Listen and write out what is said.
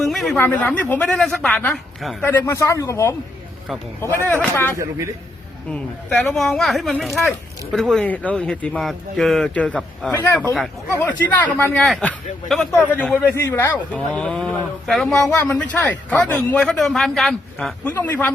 มึงไม่มีความเป็นธรรมนี่ผมไม่ได้เล่นสักบาทนะ แต่เด็กมาซ้อมอยู่กับผม ครับผม ผมไม่ได้เล่นสักบาท อืม แต่เรามองว่าเฮ้ยมันไม่ใช่ ไม่ได้พูดแล้วเฮียตีมาเจอกับ ไม่ใช่ผม กรรมการ ก็ผมชี้หน้ากับมันไง แล้วมันโต้กันอยู่บนเวทีอยู่แล้ว อ๋อ แต่เรามองว่ามันไม่ใช่ เพราะหนึ่งมวยเขาเดิมพันกัน ฮะ มึงต้องมีความ